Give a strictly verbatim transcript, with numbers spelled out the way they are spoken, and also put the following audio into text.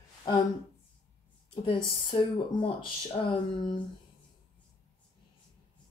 Um, there's so much, um,